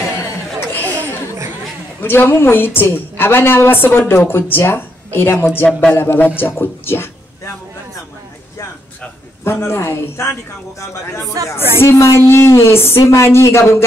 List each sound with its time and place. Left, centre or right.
0.7 s a sound: left
2.0 s a woman's voice: left
9.4 s a woman's voice: left